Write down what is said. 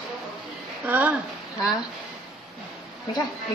啊啊！你看。